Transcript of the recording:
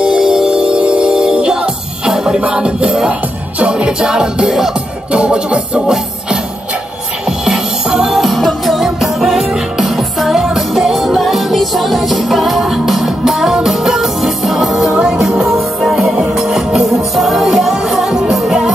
할 말이 많은데 정리가 잘 안 돼. 도와줘 SOS. 어떤 표현법을 써야만 내 마음이 전해질까? 마음을 꺼내서 너에게 복사해 붙여야 하는 건가?